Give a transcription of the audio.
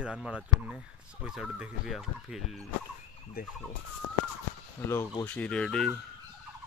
Run মারার জন্যে। ওই সাইডে দেখে আছেন ফিল্ড, দেখো লোক বসি রেডি।